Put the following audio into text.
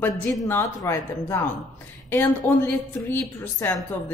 but did not write them down. And only 3% of the